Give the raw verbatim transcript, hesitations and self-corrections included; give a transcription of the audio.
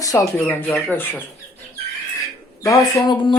Kısaltıyor bence arkadaşlar. Daha sonra bunları